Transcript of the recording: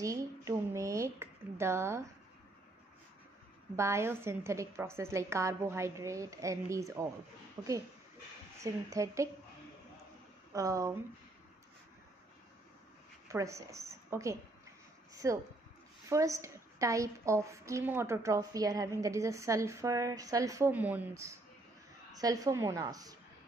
To make the biosynthetic process like carbohydrate and these all. Okay, synthetic process. Okay, so first type of chemoautotroph we are having, that is a sulfomonas.